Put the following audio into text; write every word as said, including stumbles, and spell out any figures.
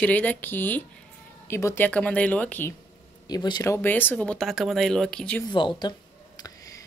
Tirei daqui e botei a cama da Elô aqui. E vou tirar o berço e vou botar a cama da Elô aqui de volta.